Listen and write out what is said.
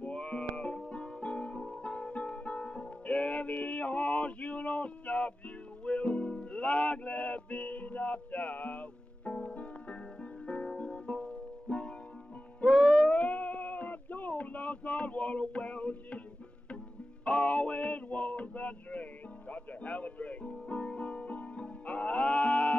Boy. Every horse you don't stop, you will likely be knocked out. Oh, I don't love saltwater well, she always wants a drink. Got to have a drink. I